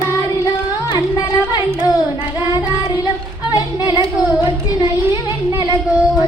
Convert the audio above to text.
దారిలో అన్నల బండు నగాదారిలో వెన్నెలకు వచ్చిన ఈ వెన్నెలకు.